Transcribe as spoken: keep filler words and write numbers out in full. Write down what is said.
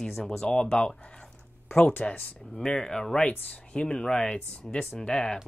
Season was all about protests, mer- uh, rights, human rights, this and that.